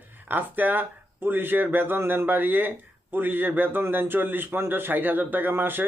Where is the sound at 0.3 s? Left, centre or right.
Right.